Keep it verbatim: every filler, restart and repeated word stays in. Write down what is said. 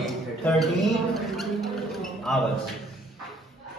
Thirteen hours.